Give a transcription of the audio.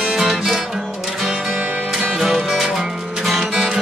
No, the one.